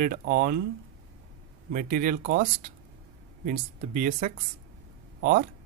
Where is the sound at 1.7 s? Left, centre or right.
Right.